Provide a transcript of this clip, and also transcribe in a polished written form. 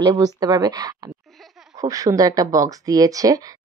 বুঝতে পারবে। খুব সুন্দর একটা বক্স দিয়েছে।